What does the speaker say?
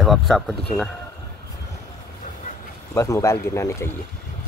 अब से आपको दिखेगा, बस मोबाइल गिरना नहीं चाहिए।